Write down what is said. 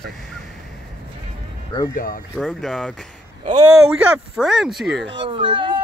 Rogue Dog. Rogue Dog. Oh, we got friends here.